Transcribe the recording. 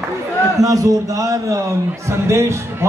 इतना जोरदार संदेश।